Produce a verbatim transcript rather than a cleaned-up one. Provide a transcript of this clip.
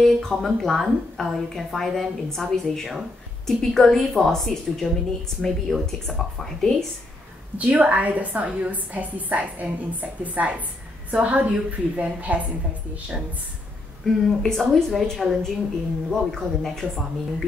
Common plant, uh, you can find them in Southeast Asia. Typically, for our seeds to germinate, maybe it will take about five days. G U I does not use pesticides and insecticides. So how do you prevent pest infestations? Mm, it's always very challenging in what we call the natural farming.